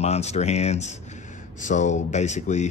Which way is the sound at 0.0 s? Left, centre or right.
Left.